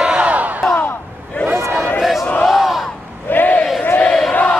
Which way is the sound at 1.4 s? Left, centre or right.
Left.